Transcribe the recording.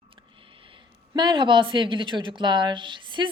Merhaba sevgili çocuklar. Siz